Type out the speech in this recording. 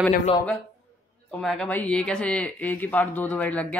मैंने व्लॉग, तो मैं कहा भाई ये कैसे एक ही पार्ट दो दो बार लग गया।